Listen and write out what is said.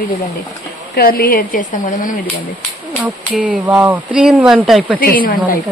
చూడండి, curly hair చేస్తాం కదా మనం, ఇదిగోండి. Okay, wow, 3 in 1 type. 3 in 1 type.